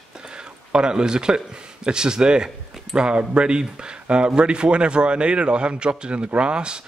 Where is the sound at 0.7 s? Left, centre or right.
Centre.